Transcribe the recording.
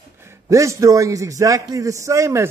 This drawing is exactly the same as